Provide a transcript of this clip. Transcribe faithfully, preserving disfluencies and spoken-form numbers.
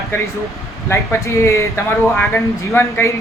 કરીશું. લાઈક પછી તમારું આગળ જીવન કઈ.